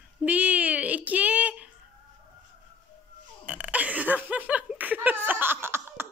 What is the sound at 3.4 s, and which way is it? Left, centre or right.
Hiccup, right.